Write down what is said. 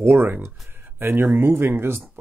Boring. And you're moving this.